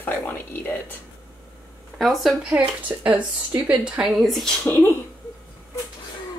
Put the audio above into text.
If I want to eat it. I also picked a stupid tiny zucchini.